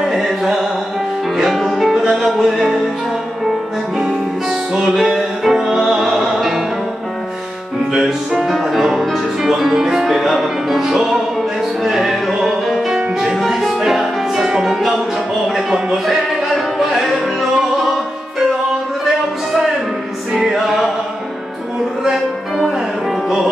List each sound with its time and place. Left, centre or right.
0.0 s music: centre
4.9 s music: centre
8.3 s music: centre